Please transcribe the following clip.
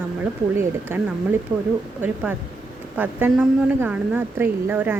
നമ്മൾ പുളി എടുക്കാൻ. നമ്മളിപ്പോൾ ഒരു 10 എണ്ണം എന്ന് പറഞ്ഞ് കാണുന്ന അത്രയില്ല, ഒരു.